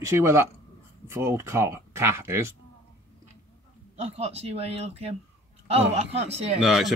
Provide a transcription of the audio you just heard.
You see where that Ford Ka is? I can't see where you're looking. Oh, I can't see it. No, it's a